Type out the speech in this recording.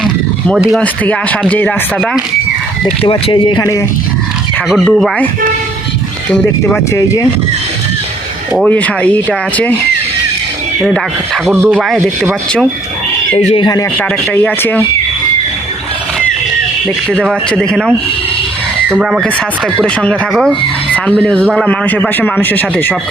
মোদিগঞ্জ থেকে আসার যে রাস্তাটা দেখতে পাচ্ছ, এই যে এখানে ঠাকুর ডুবায় তুমি দেখতে পাচ্ছ, এই যে ওই যে ইটা আছে, এখানে ঠাকুর ডুবায় দেখতে পাচ্ছ। এই যে এখানে একটা আরেকটা ই আছে দেখতে পাচ্ছ, দেখে নাও। তোমরা আমাকে সাবস্ক্রাইব করে সঙ্গে থাকো। সানবি নিউজ বাংলা, মানুষের পাশে মানুষের সাথে সব।